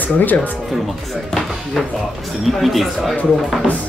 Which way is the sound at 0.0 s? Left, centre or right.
Left.